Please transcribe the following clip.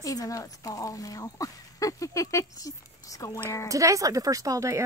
Even though it's fall now. She's just gonna wear it. Today's like the first fall day.